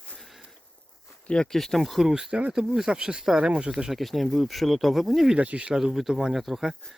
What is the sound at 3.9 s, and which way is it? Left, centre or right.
Speech, centre.